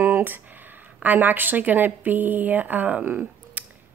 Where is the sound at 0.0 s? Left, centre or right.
Right.